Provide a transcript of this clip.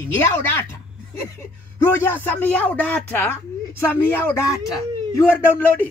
Yaw data. Roger, sami yaw data. Sami yaw data. You are downloading.